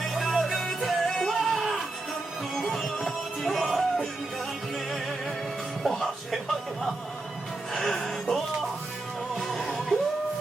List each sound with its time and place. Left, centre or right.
0.1 s music: centre
7.7 s music: centre